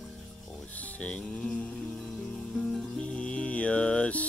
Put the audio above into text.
Oh, sing me a